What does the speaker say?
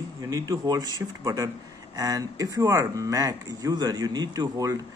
You need to hold shift button, and if you are Mac user, you need to hold